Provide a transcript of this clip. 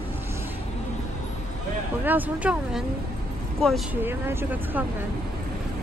我们要从正门过去，因为这个侧门。